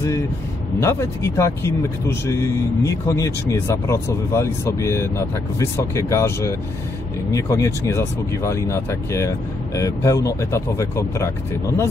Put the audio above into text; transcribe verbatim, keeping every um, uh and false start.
Nawet i takim, którzy niekoniecznie zapracowywali sobie na tak wysokie gaże, niekoniecznie zasługiwali na takie pełnoetatowe kontrakty. No,